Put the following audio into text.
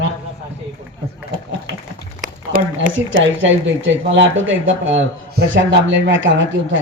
पण अशी 40 40 42. मला आठवतं एकदा प्रशांत दामले माझ्या कानात येऊन सांगितलं.